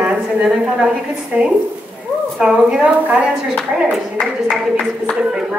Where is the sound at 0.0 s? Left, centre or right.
Centre.